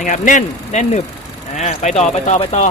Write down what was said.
นะครับแน่นแน่นหนึบไปต่อไปต่อไปต่อ